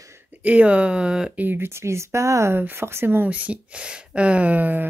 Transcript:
Et ils l'utilisent pas forcément aussi.